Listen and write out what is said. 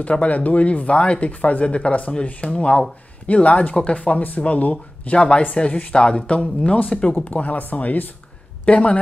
O trabalhador ele vai ter que fazer a declaração de ajuste anual e lá, de qualquer forma, esse valor já vai ser ajustado. Então, não se preocupe com relação a isso. Permanece.